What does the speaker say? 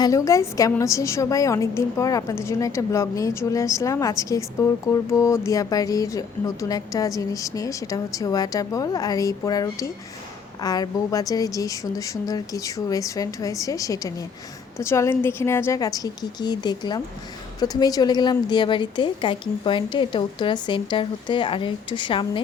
Hello guys, কেমন আছেন সবাই? অনেকদিন পর আপনাদের জন্য একটা ব্লগ নিয়ে চলে আসলাম। আজকে এক্সপ্লোর করব দিয়াবাড়ির নতুন একটা জিনিস নিয়ে, সেটা হচ্ছে ওয়াটার বল আর এই পোড়া রুটি আর বউবাজারে যেই সুন্দর সুন্দর কিছু রেস্টুরেন্ট হয়েছে সেটা নিয়ে। তো চলেন দেখে নেওয়া যাক আজকে কি কি দেখলাম। প্রথমেই চলে গেলাম দিয়াবাড়িতে কাইকিং পয়েন্টে। এটা উত্তরা সেন্টার হতে আরও একটু সামনে।